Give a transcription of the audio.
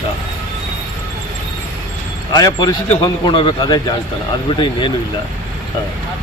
ಆಯಾ ಪರಿಸ್ಥಿತಿ ಹೊಂದ್ಕೊಂಡು ಹೋಗ್ಬೇಕು, ಅದೇ ಜಾಣತನ. ಅದು ಬಿಟ್ಟರೆ ಇನ್ನೇನು ಇಲ್ಲ. ಹಾಂ.